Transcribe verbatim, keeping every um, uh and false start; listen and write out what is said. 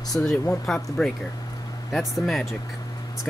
so that it won't pop the breaker. That's the magic. It's